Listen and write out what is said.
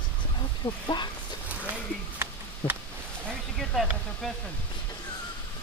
Off your box. Maybe. Maybe you should get that. That's their piston.